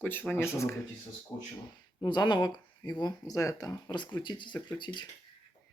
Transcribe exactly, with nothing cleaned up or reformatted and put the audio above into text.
А що Скочила не соскочила. Робити, соскочило? Ну, заново его за это раскрутить, закрутить.